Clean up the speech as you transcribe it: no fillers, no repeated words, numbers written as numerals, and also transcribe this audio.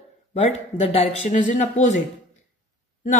but the direction is in opposite. Now